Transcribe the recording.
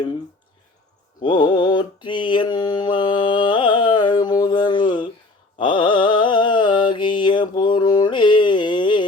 போற்றியன் வாழ்முதல் ஆகிய பொருளே.